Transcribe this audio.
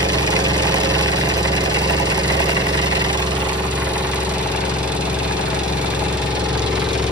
(no speech)